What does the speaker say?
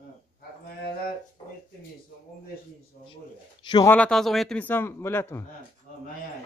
Qatmayalar 17 ming so'm, 15 ming so'm bo'lyapti. Shu holat hozir 17 ming so'm bo'lyaptimi? Ha, maya.